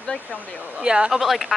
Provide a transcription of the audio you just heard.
Like filmed it a lot. Yeah. Oh, but like.